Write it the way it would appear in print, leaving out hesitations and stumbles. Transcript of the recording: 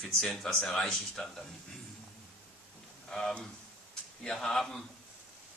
Effizient, was erreiche ich dann damit? Wir haben